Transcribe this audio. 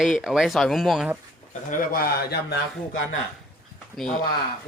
เอาไว้สอยมะม่วงนะครับ แต่ถ้าเรียกว่าย่ำนาคู่กันน่ะ นี่ ถ้าว่า